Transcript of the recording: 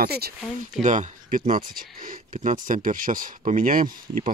15 ампер. Да, 15. 15 ампер. Сейчас поменяем и